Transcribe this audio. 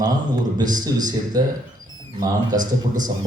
நான் ஒரு பெஸ்ட்டு விஷயத்தை நான் கஷ்டப்பட்டு.